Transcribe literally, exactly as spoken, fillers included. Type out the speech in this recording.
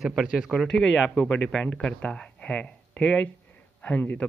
से परचेस करो, ठीक है, ये आपके ऊपर डिपेंड करता है, ठीक है। हाँ जी, तो।